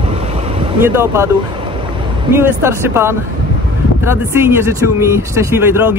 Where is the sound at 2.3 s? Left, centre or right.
Centre.